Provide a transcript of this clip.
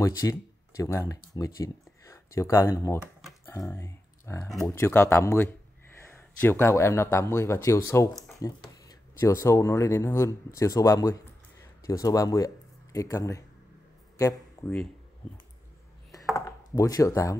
19, chiều ngang này 19, chiều cao là 1 2 3 4, chiều cao 80. Chiều cao của em là 80 và chiều sâu nhé. Chiều sâu nó lên đến hơn chiều sâu 30. Chiều sâu 30 ạ. Ê căng đây. Kép quy 4,8 triệu.